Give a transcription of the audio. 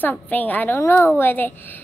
Something. I don't know what it.